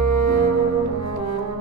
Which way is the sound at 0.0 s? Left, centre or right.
Right.